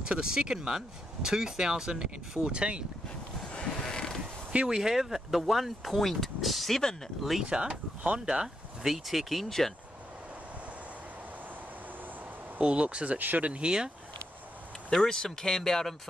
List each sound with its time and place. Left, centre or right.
0.0 s speech: right
3.5 s a sound: left
4.2 s zipper: right
4.6 s speech: centre
7.4 s speech: right
8.8 s speech: centre
12.5 s speech: right
13.2 s speech: right
13.5 s speech: right
15.0 s speech: centre